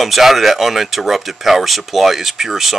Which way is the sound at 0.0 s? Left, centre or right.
Centre.